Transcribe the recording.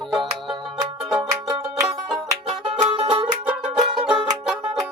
(no speech)